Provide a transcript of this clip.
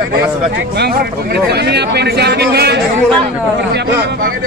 Apakah sudah cukup? Bang, ini apa yang disiapin, Bang? Persiapan.